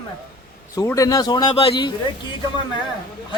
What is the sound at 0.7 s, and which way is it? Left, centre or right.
Speech, centre.